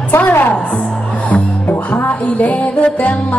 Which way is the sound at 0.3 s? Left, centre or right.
Left.